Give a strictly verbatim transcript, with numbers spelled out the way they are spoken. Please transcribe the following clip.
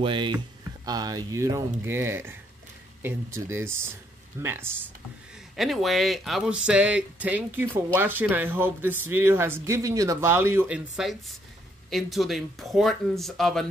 Way uh, you don't get into this mess. Anyway, I will say thank you for watching. I hope this video has given you the value insights into the importance of a